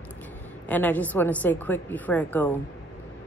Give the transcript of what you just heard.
And I just want to say quick before I go.